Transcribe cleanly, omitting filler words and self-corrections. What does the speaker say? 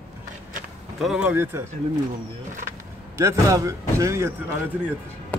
Tamam abi yeter. Elim yoruldu ya. Getir abi şeyini getir, aletini getir.